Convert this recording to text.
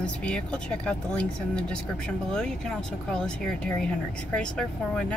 This vehicle, check out the links in the description below. You can also call us here at Terry Hendricks Chrysler, 419.